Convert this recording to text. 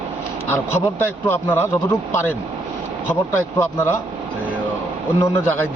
আর খবরটা একটু আপনারা যতটুকু পারেন খবরটা একটু আপনারা অন্য অন্য জায়গায়।